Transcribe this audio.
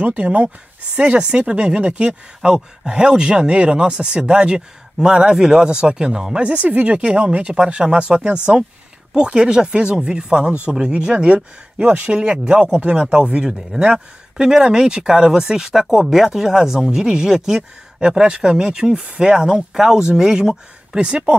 Junto, irmão. Seja sempre bem-vindo aqui ao Rio de Janeiro, a nossa cidade maravilhosa, só que não. Mas esse vídeo aqui realmente é para chamar sua atenção, porque ele já fez um vídeo falando sobre o Rio de Janeiro e eu achei legal complementar o vídeo dele, né? Primeiramente, cara, você está coberto de razão. Dirigir aqui é praticamente um inferno, um caos mesmo, principalmente.